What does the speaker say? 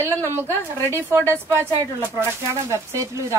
എല്ലാം നമുക്ക് ready for dispatch ആയിട്ടുള്ള പ്രൊഡക്റ്റ് ആണ്. വെബ്സൈറ്റിലും ഇത്.